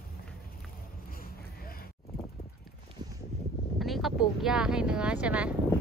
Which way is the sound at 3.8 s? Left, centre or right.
Centre.